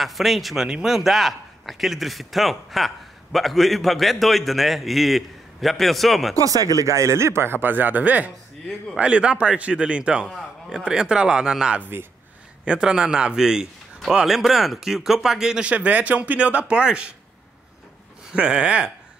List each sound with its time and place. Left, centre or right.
0.0 s a man's voice: centre
6.3 s a man's voice: right; by 11.8 s centre
11.8 s speech: right
12.6 s a man's voice: centre
18.3 s a man's voice: centre